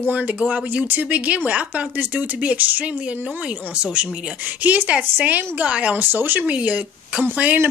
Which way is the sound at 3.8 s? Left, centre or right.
Centre.